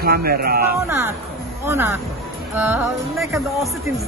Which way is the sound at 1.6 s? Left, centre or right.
Centre.